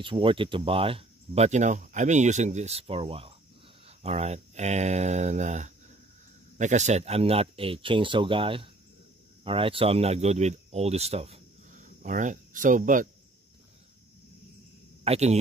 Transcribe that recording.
It's worth it to buy. But you know, I've been using this for a while. All right, and like I said, I'm not a chainsaw guy. All right, so I'm not good with all this stuff. All right, so but I can